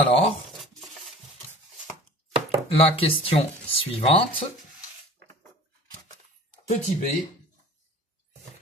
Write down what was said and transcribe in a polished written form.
Alors, la question suivante, petit b.